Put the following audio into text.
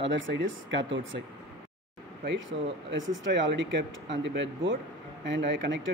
Other side is cathode side, right? So resistor I already kept on the breadboard and I connected.